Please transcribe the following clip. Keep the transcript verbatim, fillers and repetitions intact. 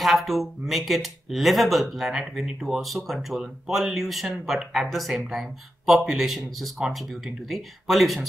Have to make it livable planet, we need to also control pollution, but at the same time population, which is contributing to the pollution.